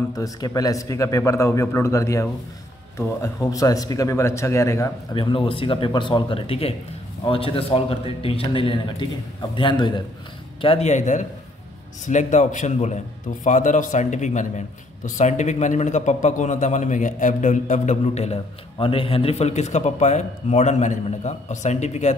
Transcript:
तो इसके पहले एसपी का पेपर था, वो भी अपलोड कर दिया है वो। तो I hope so SP का पेपर अच्छा गया रहेगा। अभी हम लोग ओसी का पेपर सॉल्व करें, ठीक है, और अच्छे से सॉल्व करते हैं, टेंशन नहीं लेने का, ठीक है। अब ध्यान दो, इधर क्या दिया, इधर select the option बोले तो father of scientific management. तो साइंटिफिक मैनेजमेंट का पप्पा कौन होता है मालूम है क्या? FW Taylor. और हेनरी फेयोल किसका पप्पा है? मॉडर्न मैनेजमेंट का। और साइंटिफिक है।